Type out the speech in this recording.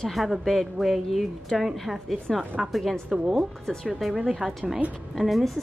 To have a bed where you don't have, it's not up against the wall, because they're really hard to make. And then this is